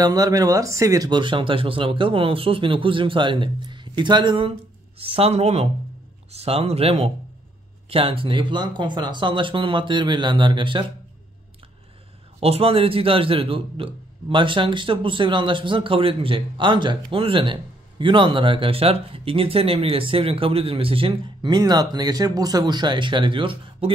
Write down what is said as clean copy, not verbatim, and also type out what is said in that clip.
Selamlar, merhabalar. Sevr Barış Antlaşması'na bakalım. 10 Ağustos 1920 tarihinde. İtalya'nın San Remo kentinde yapılan konferansta anlaşmanın maddeleri belirlendi arkadaşlar. Osmanlı Devleti idarecileri başlangıçta bu Sevr Antlaşması'nı kabul etmeyecek. Ancak bunun üzerine Yunanlar arkadaşlar İngiltere'nin emriyle Sevr'in kabul edilmesi için Milna hattına geçerek Bursa ve Uşak'ı işgal ediyor. Bu